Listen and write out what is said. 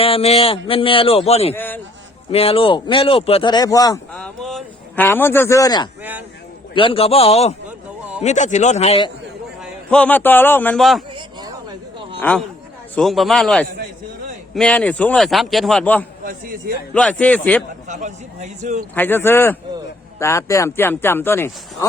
แม่แม่นแม่ลูกบ่นี่ แม่ลูก แม่ลูกเปิดเท่าไหร่พ่อ 50,000 50,000 ซื่อๆเนี่ย แม่น เกินก็บ่เอา มีแต่สิลดให้ โทรมาต่อรองแม่นบ่ เอาสูงประมาณร้อย แม่นี่สูง 137 ฮอดบ่ 140 140 ขาด 110 ให้ซื้อ ให้ซื่อๆ ตาแต้มแจ่มจ้ำตัวนี้เอา